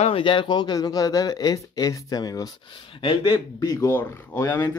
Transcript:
Bueno, ya el juego que les vengo a traer es este, amigos. El de Vigor. Obviamente.